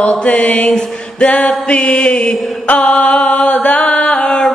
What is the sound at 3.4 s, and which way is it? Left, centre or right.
Chant, left.